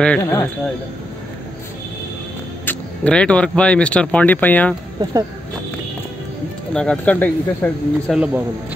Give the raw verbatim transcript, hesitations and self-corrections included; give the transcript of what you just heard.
Great great work by Mister Pandipayya. నాకు అటుకంటే ఇదే side, ఈ సైడ్లో బాగుంది.